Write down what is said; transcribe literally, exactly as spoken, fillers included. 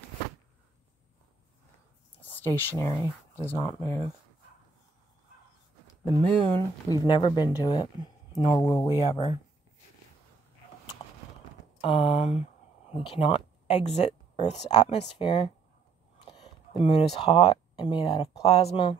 Stationary, does not move. The moon, we've never been to it, nor will we ever. Um, we cannot exit Earth's atmosphere. The moon is hot and made out of plasma.